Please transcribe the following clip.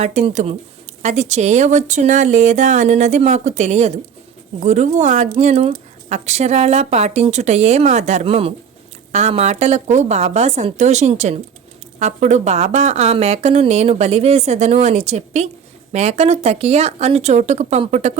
పాటింతుము. అది చేయవచ్చునా లేదా అనునది మాకు తెలియదు. గురువు ఆజ్ఞను అక్షరాలా పాటించుటయే మా ధర్మము. ఆ మాటలకు బాబా సంతోషించెను. అప్పుడు బాబా ఆ మేకను నేను బలివేసెదను అని చెప్పి మేకను తకియా అను చోటుకు పంపుటకు.